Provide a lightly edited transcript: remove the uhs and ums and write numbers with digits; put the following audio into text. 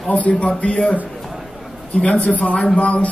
Auf dem Papier die ganze Vereinbarung.